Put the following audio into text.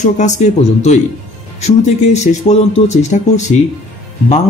আজকে পর্যন্তই। শুরু থেকে শেষ পর্যন্ত চেষ্টা করছি বাংলা।